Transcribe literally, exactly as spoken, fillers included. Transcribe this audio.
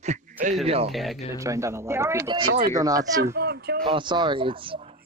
There you go. Okay, I could have joined on a lot of people. Sorry, Donatsu. Oh, sorry, it's.